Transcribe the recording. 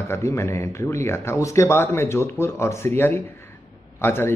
का भी मैंने इंटरव्यू लिया था। उसके बाद मैं जोधपुर और सिरियारी आचार्य